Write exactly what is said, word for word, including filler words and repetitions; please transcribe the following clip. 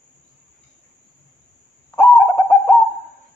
(no speech)